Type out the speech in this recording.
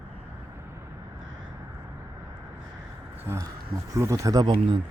자, 뭐 불러도 대답 없는.